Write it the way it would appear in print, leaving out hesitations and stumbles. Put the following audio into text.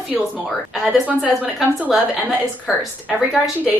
Feels more. This one says, when it comes to love, Emma is cursed. Every guy she dates